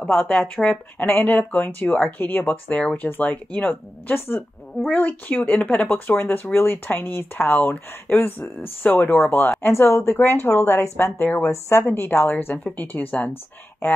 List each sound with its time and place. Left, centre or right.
0.3 s speech: centre